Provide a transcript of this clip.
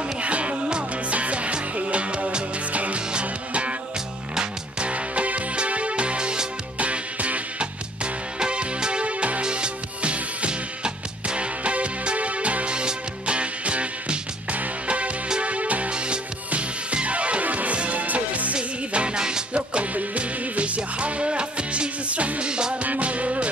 Me how the long since the happy mornings came home. To deceive and now local believers, you holler out for Jesus from the bottom of a